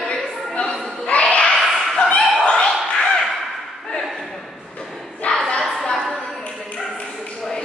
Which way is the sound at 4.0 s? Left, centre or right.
Centre.